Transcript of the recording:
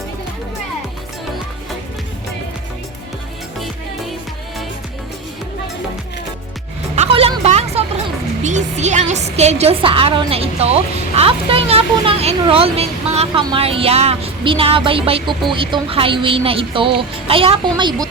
Ako lang ba ang sobrang busy ang schedule sa araw na ito? After nga po ng enrollment, mga kamarya, binabaybay ko po itong highway na ito. Kaya po may